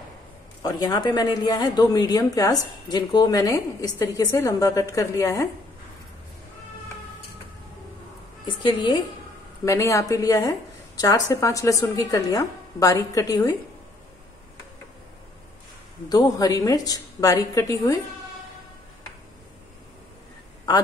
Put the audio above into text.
और यहाँ पे मैंने लिया है 2 मीडियम प्याज, जिनको मैंने इस तरीके से लंबा कट कर लिया है। इसके लिए मैंने यहाँ पे लिया है 4 से 5 लहसुन की कलियां बारीक कटी हुई, 2 हरी मिर्च बारीक कटी हुई,